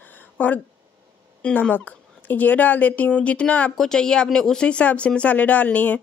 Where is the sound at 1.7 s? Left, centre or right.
Left.